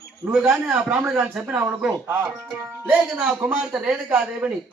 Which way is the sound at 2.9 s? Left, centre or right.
Centre.